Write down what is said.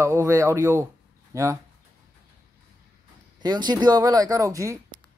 OV Audio nhá. Thì cũng xin thưa với lại các đồng chí.